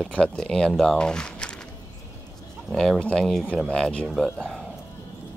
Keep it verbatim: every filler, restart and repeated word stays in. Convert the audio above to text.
Cut the end on and everything you can imagine, but.